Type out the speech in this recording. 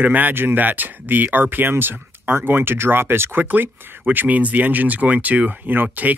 Could imagine that the RPMs aren't going to drop as quickly, which means the engine's going to, take